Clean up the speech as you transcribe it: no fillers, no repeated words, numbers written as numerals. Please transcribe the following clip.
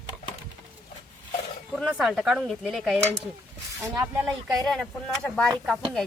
पूर्ण साल्ट काढून घेतलेले कैऱ्यांची आणि आपल्याला ही कैऱ्या आहे ना पूर्ण अशा बारीक कापून घ्यायच्या.